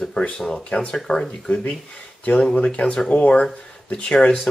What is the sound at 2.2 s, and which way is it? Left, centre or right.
Speech, left.